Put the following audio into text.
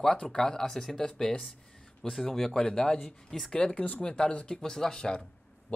4K a 60 FPS. Vocês vão ver a qualidade. E escreve aqui nos comentários o que vocês acharam.